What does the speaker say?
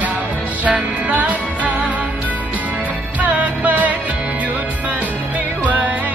ฉันรักเธอ มากมายจนหยุดมันไม่ไหว